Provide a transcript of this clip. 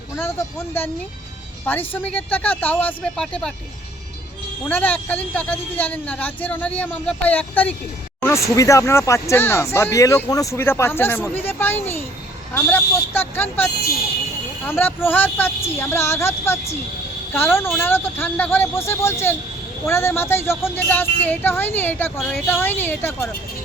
ওনারা তো ফোন দেননি। পারিশ্রমিকের টাকা তাও আসবে পাটে পাটে। ওনারা এককালীন টাকা দিতে জানেন না। রাজ্যের অনারিয়াম আমরা পাই 1 তারিখে। কোনো সুবিধা আপনারা পাচ্ছেন না, বা বিএলও কোনো সুবিধা পাচ্ছেন না? আমরা সুবিধে পাইনি, আমরা প্রত্যাখ্যান পাচ্ছি, আমরা প্রহার পাচ্ছি, আমরা আঘাত পাচ্ছি। কারণ ওনারা তো ঠান্ডা ঘরে বসে বলছেন, ওনাদের মাথায় যখন যেটা আসছে, এটা হয়নি এটা করো, এটা হয়নি এটা করো।